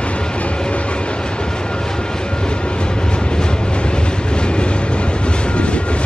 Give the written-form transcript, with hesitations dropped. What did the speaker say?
(no speech)